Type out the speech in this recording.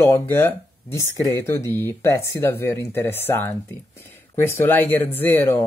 Blog discreto di pezzi davvero interessanti. Questo Liger Zero